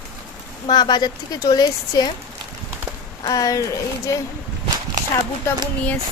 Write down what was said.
মা বাজার থেকে চলে এসছে, আর এই যে সাবু টাবু নিয়ে।